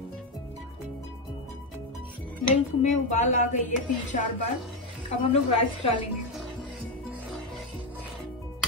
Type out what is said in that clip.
Milk में उबाल आ गई है 3-4 बार। अब हम लोग राइस डालेंगे।